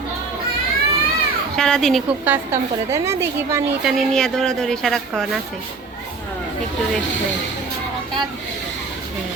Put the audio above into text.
সারাদিনই খুব কাজ কাম করে, তাই না? দেখি পানি টানি নিয়ে দৌড়াদৌড়ি সারাক্ষণ আছে, একটু রেস্ট নেই।